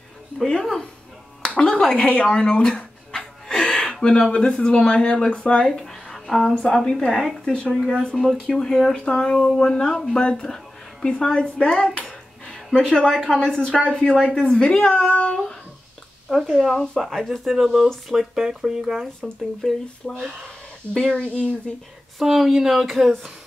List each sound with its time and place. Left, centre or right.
0.4 s speech: centre
5.7 s music: centre
6.5 s speech: centre
12.1 s dog: centre
12.7 s speech: centre
16.3 s speech: centre
20.9 s speech: centre
22.2 s speech: centre